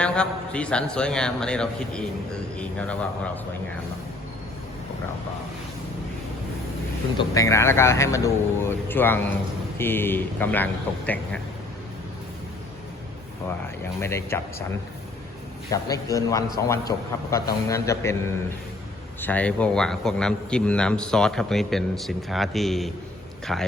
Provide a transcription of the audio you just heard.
งามครับ สีสันสวยงามอันนี้เราคิดเองเออเองครับว่าของเราสวยงามเนาะ พวกเราก็ เพิ่งตกแต่งร้านแล้วก็ให้มาดูช่วงที่กำลังตกแต่งฮะ เพราะว่ายังไม่ได้จัดสรร จัดไม่เกินวันสองวันจบครับ ก็ตรงนั้นจะเป็น ใช้พวกวางพวกน้ำจิ้มน้ำซอสครับตรงนี้เป็นสินค้าที่ขาย